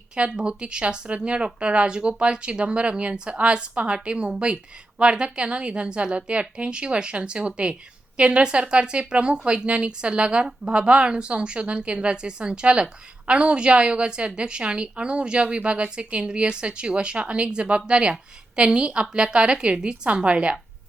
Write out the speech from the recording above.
विख्यात भौतिकशास्त्रज्ञ डॉक्टर राजगोपाल चिदंबरम यांचं आज पहाटे मुंबईत वार्धक्यानं निधन झालं. ते 88 वर्षांचे होते. केंद्र सरकारचे प्रमुख वैज्ञानिक सल्लागार, भाभा अणुसंशोधन केंद्राचे संचालक, अणुऊर्जा आयोगाचे अध्यक्ष आणि अणुऊर्जा विभागाचे केंद्रीय सचिव अशा अनेक जबाबदाऱ्या त्यांनी आपल्या कारकिर्दीत सांभाळल्या.